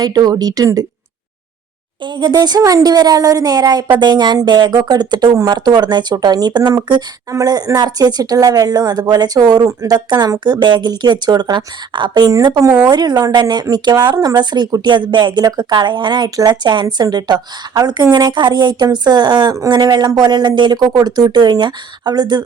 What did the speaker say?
ആയിട്ട് ഓടിയിട്ടുണ്ട്. ഏകദേശം വണ്ടി വരാനുള്ള ഒരു നേരമായപ്പോൾ ദേ ഞാൻ ബാഗൊക്കെ എടുത്തിട്ട് ഉമ്മർത്ത് കൊടുന്ന് വെച്ചു കേട്ടോ. ഇനിയിപ്പം നമ്മൾ നിറച്ച് വെച്ചിട്ടുള്ള വെള്ളവും അതുപോലെ ചോറും ഇതൊക്കെ നമുക്ക് ബാഗിലേക്ക് വെച്ച് കൊടുക്കണം. അപ്പം ഇന്നിപ്പോൾ മോരുള്ളതുകൊണ്ട് തന്നെ മിക്കവാറും നമ്മുടെ ശ്രീകുട്ടി അത് ബാഗിലൊക്കെ കളയാനായിട്ടുള്ള ചാൻസ് ഉണ്ട് കേട്ടോ. അവൾക്ക് ഇങ്ങനെ കറി ഐറ്റംസ് ഇങ്ങനെ വെള്ളം പോലെയുള്ള എന്തെങ്കിലുമൊക്കെ കൊടുത്തു വിട്ട് കഴിഞ്ഞാൽ അവളിത്.